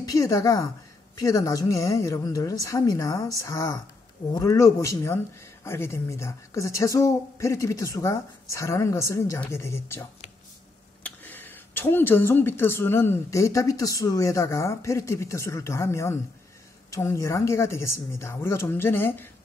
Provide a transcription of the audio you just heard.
P에다 나중에 여러분들 3이나 4, 5를 넣어 보시면 알게 됩니다. 그래서 최소 parity 비트 수가 4라는 것을 이제 알게 되겠죠. 총 전송 비트 수는 데이터 비트 수에다가 parity 비트 수를 더하면 총 11개가 되겠습니다. 우리가 좀 전에